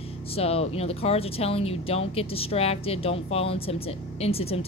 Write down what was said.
So, you know, the cards are telling you don't get distracted, don't fall into temptation.